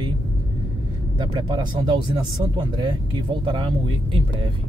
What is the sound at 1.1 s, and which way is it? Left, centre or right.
Speech, centre.